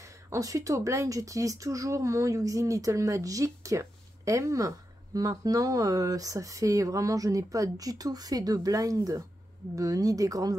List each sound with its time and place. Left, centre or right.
0.3 s speech: right